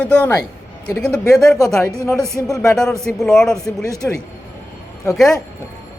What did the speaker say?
নাই। এটা কিন্তু বেদের কথা। It is not a simple matter or simple word or simple story, okay?